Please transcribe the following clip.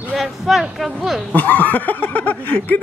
E foarte bun. Cât